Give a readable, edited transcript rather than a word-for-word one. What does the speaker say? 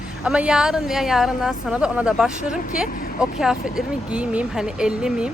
Ama yarın veya yarından sonra da ona da başlarım ki o kıyafetlerimi giymeyeyim, hani ellemeyeyim.